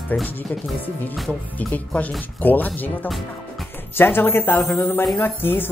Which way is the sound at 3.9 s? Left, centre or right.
Left.